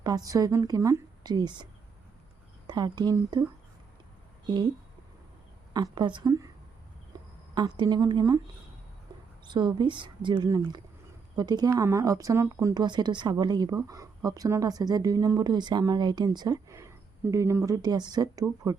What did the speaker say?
5 6 গুণ কিমান? 30। 30 ইনটু 8, 8 5 গুণ, 8 3 গুণ কিমান? 24, জিৰ'টো নামিল। গতিকে আমাৰ অপশ্যনত কোনটো আছে সেইটো চাব লাগিব। অপশ্যনত আছে যে 2 নম্বৰটো হৈছে আমাৰ ৰাইট এনচাৰ। 2 নম্বৰটো দিয়া আছে যে 240।